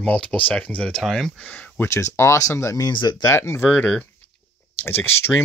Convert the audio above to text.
Multiple seconds at a time, which is awesome. That means that that inverter is extremely